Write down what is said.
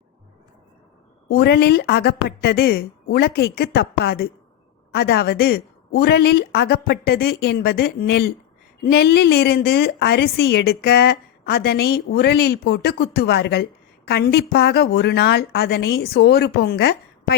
உரலில் அகப்பட்டது உலக்கைக்கு தப்பாது. அதாவது உரலில் அகப்பட்டது என்பது நெல். நெல்லிலிருந்து அரிசி எடுக்க அதனை உரலில் போட்டு குத்துவார்கள். கண்டிப்பாக ஒரு நாள் அதனை சோறு பொங்க.